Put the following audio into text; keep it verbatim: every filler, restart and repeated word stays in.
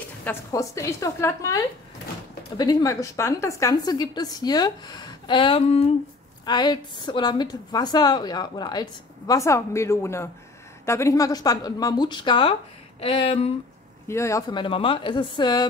Das koste ich doch glatt mal. Da bin ich mal gespannt. Das Ganze gibt es hier ähm, als oder mit Wasser, ja, oder als Wassermelone. Da bin ich mal gespannt. Und Mamutschka, ähm, hier ja, für meine Mama, es ist äh,